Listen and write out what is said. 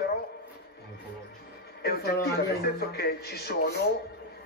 Però è oggettiva, nel senso che ci sono.